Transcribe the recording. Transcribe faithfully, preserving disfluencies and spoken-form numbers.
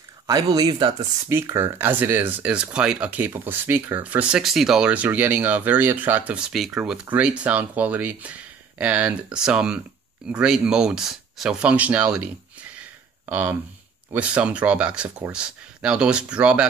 I believe that the speaker, as it is, is quite a capable speaker. For sixty dollars, you're getting a very attractive speaker with great sound quality and some great modes, so functionality, um, with some drawbacks, of course. Now, those drawbacks